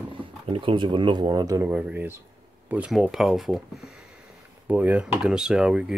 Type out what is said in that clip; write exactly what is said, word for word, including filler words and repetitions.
And it comes with another one, I don't know where it is, but it's more powerful. But yeah, we're gonna see how it